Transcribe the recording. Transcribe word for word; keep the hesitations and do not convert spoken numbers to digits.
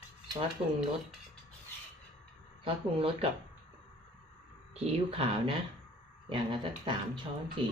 ซอสปรุงรส ซอสปรุงรสกับ ซีอิ๊วขาวนะ อย่างละสักสามช้อนสี่